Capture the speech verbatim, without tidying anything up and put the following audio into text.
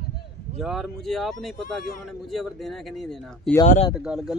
यार, मुझे आप नहीं पता कि उन्होंने मुझे ओवर देना है कि नहीं देना। यार, है तो गल।